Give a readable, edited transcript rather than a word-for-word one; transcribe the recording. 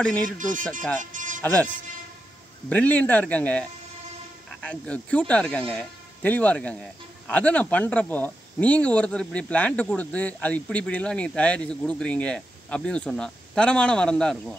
Need to others. ப்ரில்லியண்ட்டாக இருக்காங்க, க்யூட்டாக இருக்காங்க, தெளிவாக இருக்காங்க. அதை நான் பண்ணுறப்போ நீங்கள் ஒருத்தர் இப்படி பிளான்ட்டு கொடுத்து அது இப்படி இப்படிலாம் நீங்கள் தயாரித்து கொடுக்குறீங்க அப்படின்னு சொன்னால் தரமான மரம் தான் இருக்கும்.